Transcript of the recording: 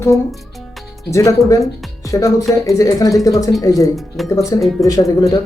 প্রথম যেটা করবেন সেটা হচ্ছে এই যে এখানে দেখতে পাচ্ছেন, এই যে দেখতে পাচ্ছেন এই প্রেশার রেগুলেটর।